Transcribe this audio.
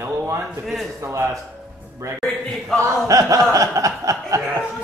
Vanilla one, but this is the last regular. Yeah.